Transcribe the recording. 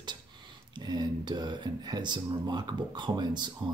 And has some remarkable comments on.